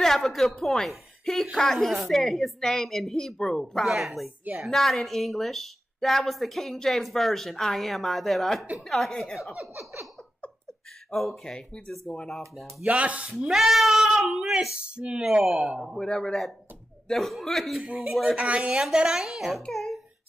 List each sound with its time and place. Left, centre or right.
0.0 s a woman's voice: centre
3.3 s a man's voice: centre
3.8 s a woman's voice: centre
11.1 s a man's voice: centre
12.8 s chopping: right
13.5 s a woman's voice: centre
14.9 s chopping: centre
15.2 s speech: centre
16.0 s a man's voice: centre
17.7 s chopping: right
18.7 s speech: centre
19.7 s a sound: centre